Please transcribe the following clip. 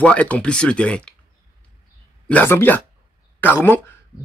Être complice sur le terrain. La Zambie a carrément